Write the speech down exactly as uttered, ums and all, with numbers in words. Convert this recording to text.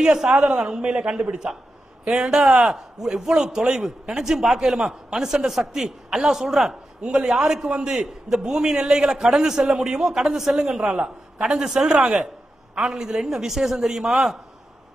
சாதனை தான் உண்மையில கண்டுபிடிச்சான். ஏனண்டா எவ்வளவு தொலைவு நினைச்சும் பார்க்கலுமா மனுஷன் சக்தி. அல்லாஹ் சொல்றான், உங்கள் யாருக்கு வந்து இந்த பூமியின் எல்லைகளை கடந்து செல்ல முடியுமோ கடந்து செல்லுங்கன்றான். கடந்து செல்றாங்க. ஆனால் இதுல என்ன விசேஷம் தெரியுமா?